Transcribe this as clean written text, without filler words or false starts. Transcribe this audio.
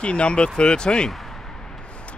Number 13.